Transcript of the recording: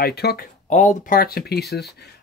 I took all the parts and pieces.